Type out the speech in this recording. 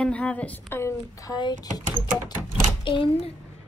Can have its own code to get in.